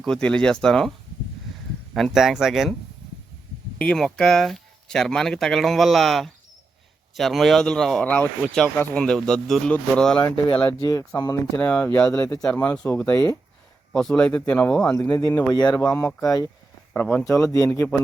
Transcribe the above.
మీకు తెలియజేస్తాను. And thanks again. ఈ మొక్క చర్మానికి తగలడం వల్ల చర్మ వ్యాధులు వచ్చే అవకాశం ఉంది. దద్దుర్లు, దురద లాంటివి ఎలర్జీకి సంబంధించిన వ్యాధులు అయితే చర్మానికి సోకుతాయి. పశువులు అయితే తినవు. అందుకనే దీన్ని వయ్యారి బామ్మ మొక్క ప్రపంచంలో దేనికి పని.